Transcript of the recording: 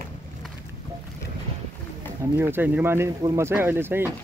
हामी यो चाहिँ निर्माणाधीन पुलमा चाहिँ अहिले चाहिँ।